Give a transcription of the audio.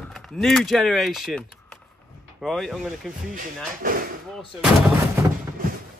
New generation. Right, I'm going to confuse you now. We've also got